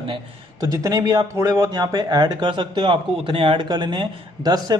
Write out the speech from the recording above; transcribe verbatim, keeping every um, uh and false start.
तो जितने भी आप थोड़े बहुत यहाँ पे ऐड कर सकते हो आपको उतने ऐड कर लेने हैं। दस से।